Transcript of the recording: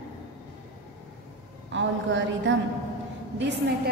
Algorithm. This method.